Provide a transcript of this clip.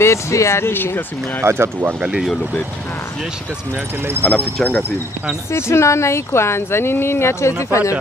Betri hadi. Sijaishika simu yake. Acha tuangalie hiyo low battery. Sijaishika simu yake like. Anafichanga simu. Si tunaona hii kwanza. Ni nini hatuwezi fanya?